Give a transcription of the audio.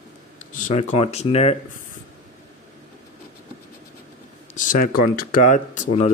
59, 54, on a le